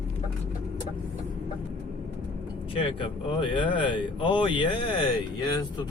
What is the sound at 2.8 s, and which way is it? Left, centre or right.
A man's voice, left.